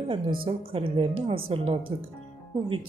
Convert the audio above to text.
En özel karelerini hazırladık. Bu video.